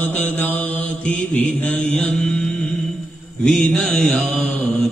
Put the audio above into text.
ददाति विनयं विनया।